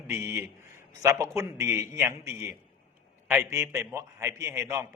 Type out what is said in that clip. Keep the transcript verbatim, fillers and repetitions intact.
ดีสรรพคุณดีอิหยังดี ให้พี่ไปมให้พี่ให้น้อง